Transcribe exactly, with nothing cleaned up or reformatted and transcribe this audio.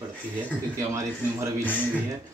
पड़ती है, क्योंकि हमारी इतनी उम्र अभी नहीं हुई है।